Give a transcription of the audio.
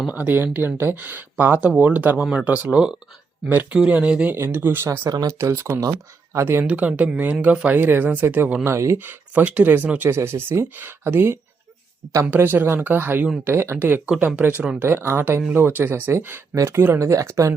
అది ఏంటి అంటే పాత ఓల్డ్ థర్మామీటర్స్లో మెర్క్యూరీ అనేది ఎందుకు యూజ్ చేస్తారనేది తెలుసుకుందాం. అది ఎందుకంటే మెయిన్గా 5 రీజన్స్ అయితే ఉన్నాయి. ఫస్ట్ రీజన్ వచ్చేసేసి అది టెంపరేచర్ కనుక హై ఉంటే, అంటే ఎక్కువ టెంపరేచర్ ఉంటే ఆ టైంలో వచ్చేసేసి మెర్క్యూరీ అనేది ఎక్స్పాండ్.